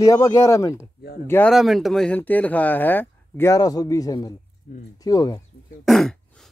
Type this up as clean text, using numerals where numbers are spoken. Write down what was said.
लिया 11 minute, 11 minute में इसने तेल खाया है 1120 ml। ठीक हो गया।